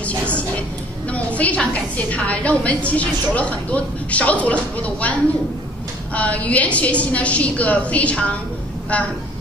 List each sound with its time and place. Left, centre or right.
1.1 s a woman's voice: centre